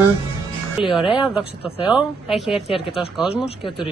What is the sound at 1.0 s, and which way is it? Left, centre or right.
Speech, centre.